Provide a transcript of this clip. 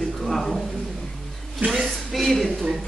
Espiritual, que o espírito.